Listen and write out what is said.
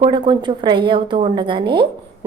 కూడా కొంచెం ఫ్రై అవుతూ ఉండగానే.